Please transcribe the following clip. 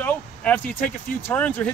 After you take a few turns or hit